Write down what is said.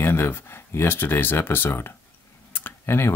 End of yesterday's episode. Anyway.